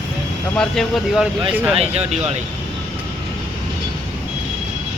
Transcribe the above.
તમારે કેવું દિવાળી? સારી છે દિવાળી.